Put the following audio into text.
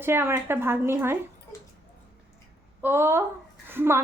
আমার একটা ভাগ্নি হয়, ও।